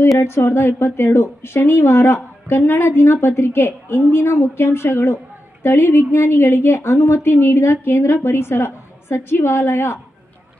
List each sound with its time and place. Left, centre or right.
0.2 s a woman's voice: left